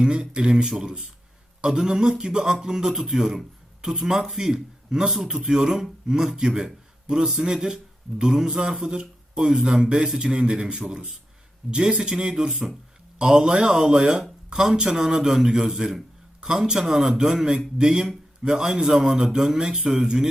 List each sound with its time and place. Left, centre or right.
0.0 s speech: right